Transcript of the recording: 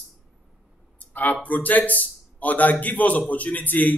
protect or that give us opportunity